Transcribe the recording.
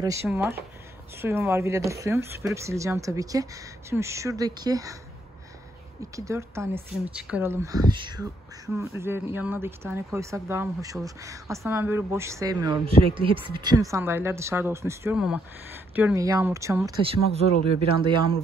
Brush'ım var. Suyum var. Vileda suyum. Süpürüp sileceğim tabii ki. Şimdi şuradaki 2-4 tanesini mi çıkaralım? Şunun üzerine yanına da 2 tane koysak daha mı hoş olur? Aslında ben böyle boş sevmiyorum. Sürekli hepsi, bütün sandalyeler dışarıda olsun istiyorum ama diyorum ya, yağmur çamur taşımak zor oluyor bir anda yağmur.